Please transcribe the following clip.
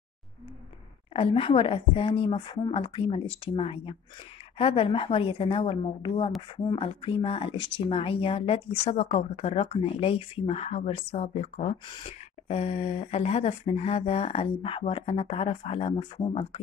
المحور الثاني مفهوم القيمة الاجتماعية. هذا المحور يتناول موضوع مفهوم القيمة الاجتماعية الذي سبق وتطرقنا إليه في محاور سابقة. الهدف من هذا المحور أن نتعرف على مفهوم القيمة.